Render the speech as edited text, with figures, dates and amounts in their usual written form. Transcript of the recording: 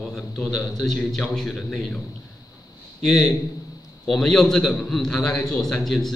很多的这些教学的内容，因为我们用这个，它大概做三件事。